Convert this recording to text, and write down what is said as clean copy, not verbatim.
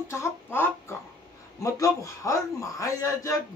था पाप का। मतलब हर महायाजक।